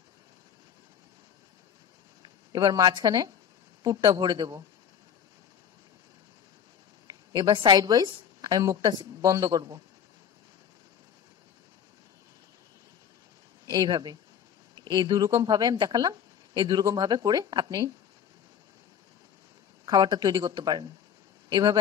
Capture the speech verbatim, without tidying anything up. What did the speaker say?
এবার মাঝখানে পুরটা ভরে দেব। এবার সাইড ওয়াইজ আমি মুখটা বন্ধ করব এইভাবে। এই দুরকমভাবে আমি দেখালাম, এই দুরকমভাবে করে আপনি খাবারটা তৈরি করতে পারেন। এভাবে।